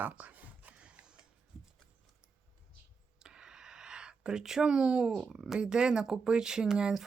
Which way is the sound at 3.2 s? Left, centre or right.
Centre.